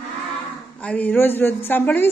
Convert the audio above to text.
આવી રોજ રોજ સાંભળવી.